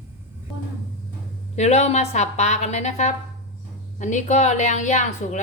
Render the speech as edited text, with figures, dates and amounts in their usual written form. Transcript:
เดี๋ยวเรามาสับปลากันเลยนะครับ อันนี้ก็แรงย่างสุกแล้ว